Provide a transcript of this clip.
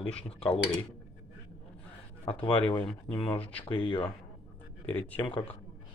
Лишних калорий. Отвариваем немножечко ее перед тем, как